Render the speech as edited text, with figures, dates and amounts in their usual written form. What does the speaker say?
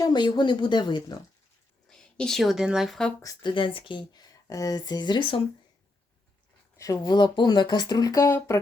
Його не буде видно. І ще один лайфхак студентський, цей з рисом, щоб була повна каструлька.